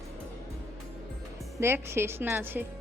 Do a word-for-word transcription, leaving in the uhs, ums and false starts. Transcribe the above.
দেখ শেষ না আছে।